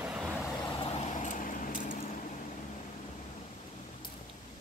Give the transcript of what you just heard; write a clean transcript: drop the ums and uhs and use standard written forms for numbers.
(no speech)